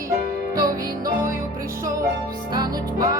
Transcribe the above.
Хто війною прийшов, стануть.